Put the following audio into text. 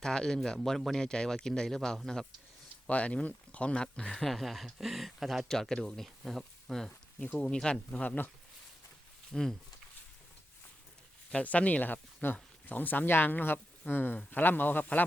ถาอื่นก็บ่แน่ใจว่ากินได้หรือเปล่านะครับ เพราะอันนี้มันของหนัก คาถาจอดกระดูกนี่นะครับ มีคู่มีขั้นนะครับเนาะ ก็ซ้ำนี่แหละครับเนาะสองสามอย่างนะครับ คาร่ำเอาครับคาร่ำ